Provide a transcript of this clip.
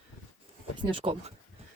Сніжком.